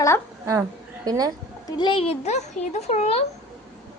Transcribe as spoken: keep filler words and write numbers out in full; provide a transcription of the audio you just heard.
ആ, പിന്നെ? പിന്നെ ഇത് ഇത് ഫുള്ള്.